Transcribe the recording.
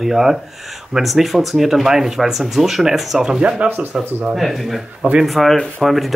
Und wenn es nicht funktioniert, dann weine ich, weil es sind so schöne Essensaufnahmen. Ja, darfst du es dazu sagen? Nee, Auf jeden Fall wollen wir die